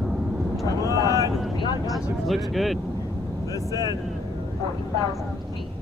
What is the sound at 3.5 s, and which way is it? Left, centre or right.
Speech, left.